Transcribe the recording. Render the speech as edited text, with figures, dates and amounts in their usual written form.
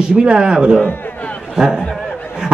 Bismillah, betul.